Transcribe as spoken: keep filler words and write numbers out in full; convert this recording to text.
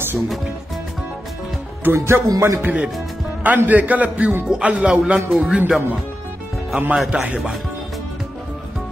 E piɗi to jaɓu manipulede ande kala piwum ko Allahu lanɗo windanma, amma yata heɓani.